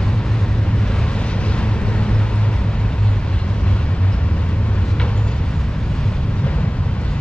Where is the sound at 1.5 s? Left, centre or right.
Left.